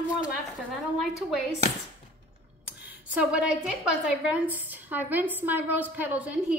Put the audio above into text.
More left because I don't like to waste. So what I did was I rinsed my rose petals in here.